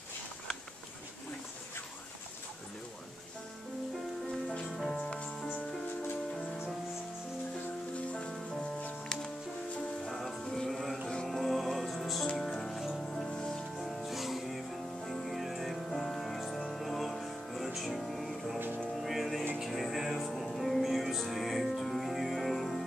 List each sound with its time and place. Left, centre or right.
4.6 s music: centre
4.9 s music: centre
7.9 s music: left
10.0 s music: centre